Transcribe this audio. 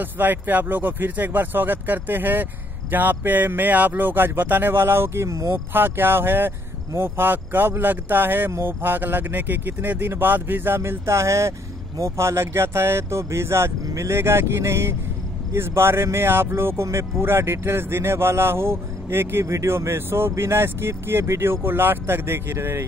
Site पे आप लोगों को फिर से एक बार स्वागत करते हैं, जहां पे मैं आप लोगों को आज बताने वाला हूं कि मोफा क्या है, मोफा कब लगता है, मोफा लगने के कितने दिन बाद वीज़ा मिलता है, मोफा लग जाता है तो वीज़ा मिलेगा कि नहीं, इस बारे में आप लोगों को मैं पूरा डिटेल्स देने वाला हूँ एक ही वीडियो में। सो बिना स्किप किए वीडियो को लास्ट तक देखिए रहिए।